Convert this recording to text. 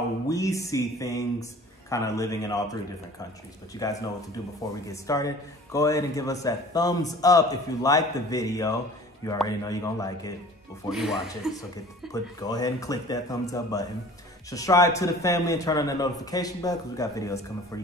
We see things kind of living in all three different countries. But you guys know what to do before we get started. Go ahead and give us that thumbs up if you like the video. You already know you're gonna like it before you watch it. So go ahead and click that thumbs up button. Subscribe to the family and turn on that notification bell because we got videos coming for you.